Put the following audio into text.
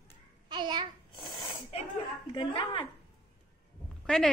Hello. गंदा हाथ।